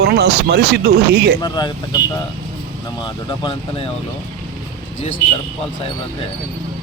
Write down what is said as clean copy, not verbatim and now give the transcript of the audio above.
ಅವರನ್ನು ಸ್ಮರಿಸಿದ್ದು ಹೀಗೆ. ಆಗಿರ್ತಕ್ಕಂಥ ನಮ್ಮ ದೊಡ್ಡಪ್ಪನಂತಲೇ ಯಾವಾಗಲೂ GS Dharmapal ಸಾಹೇಬ್ರಂದರೆ.